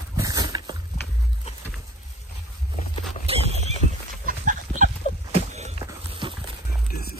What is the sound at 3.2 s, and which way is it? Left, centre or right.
Horse, centre.